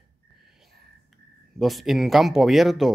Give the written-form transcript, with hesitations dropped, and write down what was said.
En campo abierto.